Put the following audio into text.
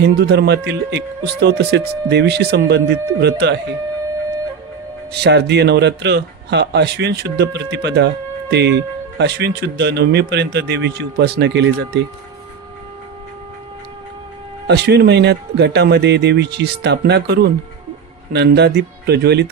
हिंदू धर्मातील एक उत्सव तसेच देवीशी संबंधित व्रत आहे. शारदीय नवरात्र हा आश्विन शुद्ध प्रतिपदा ते आश्विन शुद्ध नवमीपर्यंत देवीची उपासना केली जाते. अश्विन महिन्यात घटामध्ये देवीची स्थापना करून नंदादीप प्रज्वलित.